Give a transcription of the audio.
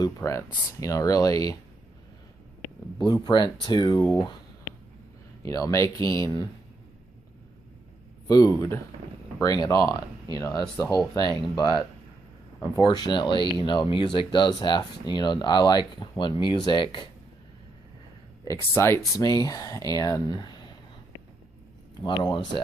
Blueprints, really blueprint to, making food, bring it on. That's the whole thing. But unfortunately, music does have, I like when music excites me, and I don't want to say,